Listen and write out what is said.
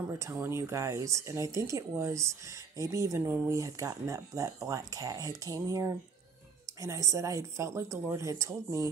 Remember telling you guys, and I think it was maybe even when we had gotten that black cat had came here, and I said I had felt like the Lord had told me.